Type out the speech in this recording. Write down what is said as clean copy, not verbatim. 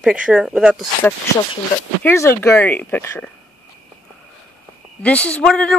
Picture without the section, but here's a great picture. This is what an